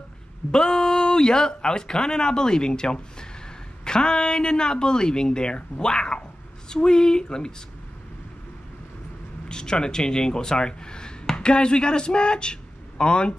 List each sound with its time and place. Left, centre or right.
0.5 s speech: centre
9.5 s speech: centre